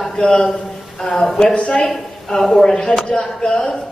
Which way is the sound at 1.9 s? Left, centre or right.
Centre.